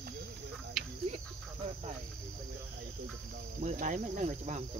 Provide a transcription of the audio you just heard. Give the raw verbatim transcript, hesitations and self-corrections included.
មើលដៃមិនដឹងតែច្បាស់។